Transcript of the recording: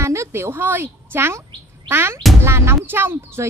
Nước tiểu hôi, trắng. 8 là nóng trong rồi.